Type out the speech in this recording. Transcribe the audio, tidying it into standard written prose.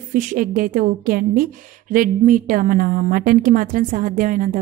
Fish, egg అయితే okay అండి. Red meat మన మటన్కి మాత్రం సాధ్యమైనంత.